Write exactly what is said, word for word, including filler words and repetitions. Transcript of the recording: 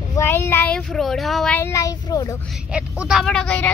Wild life road, हाँ wild life road हो। उताबाट गएर।